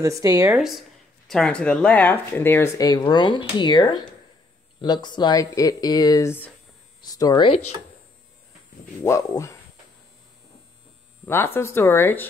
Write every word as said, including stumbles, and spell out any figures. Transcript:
The stairs, turn to the left, and there's a room here. Looks like it is storage. Whoa. Lots of storage.